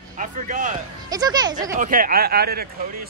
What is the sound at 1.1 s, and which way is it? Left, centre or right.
Speech, centre.